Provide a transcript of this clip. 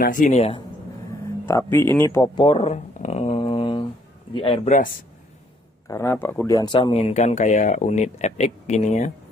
Nasi ini ya. Tapi ini popor di airbrush. Karena Pak Kurdiansyah menginginkan kayak unit FX gini ya.